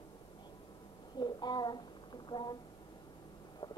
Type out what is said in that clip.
T L.